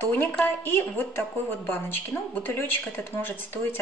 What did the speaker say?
Тоника и вот такой вот баночки. Ну, бутылечек этот может стоить